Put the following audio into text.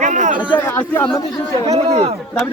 আচ্ছা, আজকে আপনাদের কি দাবি?